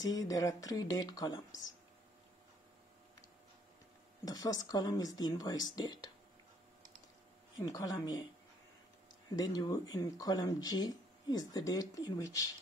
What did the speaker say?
See, there are three date columns. The first column is the invoice date in column A. Then in column G is the date in which